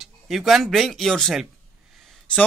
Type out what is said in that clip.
You can bring yourself. So.